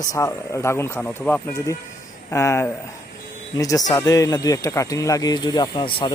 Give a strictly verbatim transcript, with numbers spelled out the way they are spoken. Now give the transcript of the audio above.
Dragon খান, অথবা আপনি যদি নিজের ছাদে না দুই একটা কাটিং লাগিয়ে যদি আপনার ছাদে।